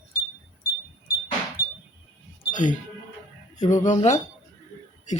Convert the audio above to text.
এভাবে আমরা।